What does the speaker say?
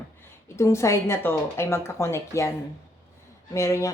Itong side na to ay magka-connect yan. Meron niyang